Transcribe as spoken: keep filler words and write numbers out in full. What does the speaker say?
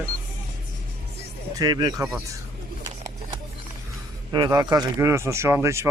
Teybini kapat. Evet arkadaşlar, görüyorsunuz şu anda hiçbir